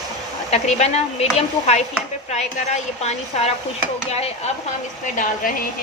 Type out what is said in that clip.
तकरीबन medium to high flame पे fry करा, ये पानी सारा खुश्क हो गया है। अब हम इसमें डाल रहे हैं।